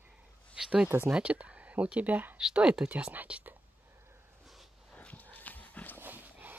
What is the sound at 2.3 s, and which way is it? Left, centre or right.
Speech, centre.